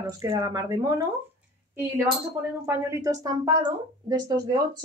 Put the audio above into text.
Nos queda la mar de mono y le vamos a poner un pañuelito estampado de estos de 8.